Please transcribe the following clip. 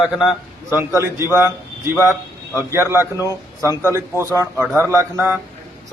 લાખના, સંકલિત જીવાત 11 લાખનું, સંકલિત પોષણ 18 લાખના.